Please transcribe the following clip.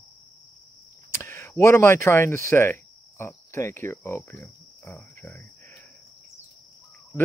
What am I trying to say? Thank you, Opium.